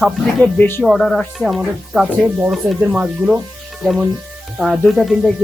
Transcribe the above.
সব থেকে বেশি অর্ডার আসছে আমাদের কাছে বড় সাইজের মাছগুলো, যেমন 2টা 3টা।